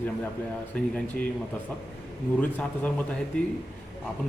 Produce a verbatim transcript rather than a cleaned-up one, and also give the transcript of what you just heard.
त्याच्यामध्ये आपल्या सैनिकांची मतं असतात. उर्वरित सात हजार मतं आहेत ती आपण.